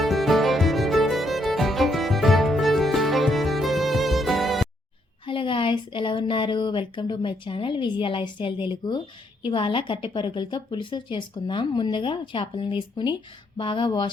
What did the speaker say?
Hello guys, ఎలా ఉన్నారు? Welcome to my channel Vijaya lifestyle Telugu. ఇవాళ కట్టె పరుగులతో పులుసు చేసుకుందాం. ముందుగా చేపలను తీసుకుని బాగా వాష్